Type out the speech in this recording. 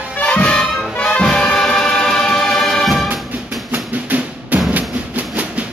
(no speech)